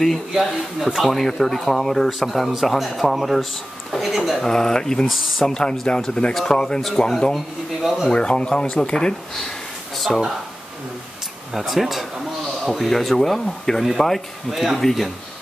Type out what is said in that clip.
For 20 or 30 kilometers, sometimes 100 kilometers, even sometimes down to the next province, Guangdong, where Hong Kong is located. So that's it. Hope you guys are well. Get on your bike and keep it vegan.